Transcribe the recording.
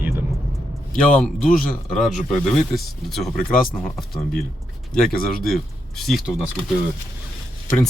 Їдемо. Я вам дуже раджу придивитись до цього прекрасного автомобіля. Як і завжди, всі, хто в нас купили.